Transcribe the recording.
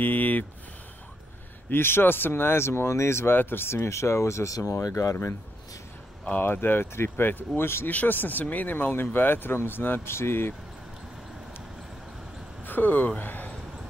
I išao sam, ne znam, niz vetar sam išao, uzeo sam ovaj Garmin 935. Išao sam sa minimalnim vetrom, znači. Puh.